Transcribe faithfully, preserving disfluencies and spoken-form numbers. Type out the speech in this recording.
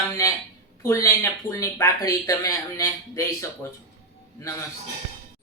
અમને ફૂલ લઈને ફૂલની પાંખડી તમે અમને દઈ શકો છો. નમસ્તે.